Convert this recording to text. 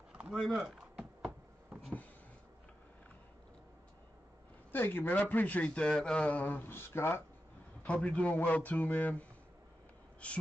Why not? Thank you, man. I appreciate that, Scott. Hope you're doing well too, man.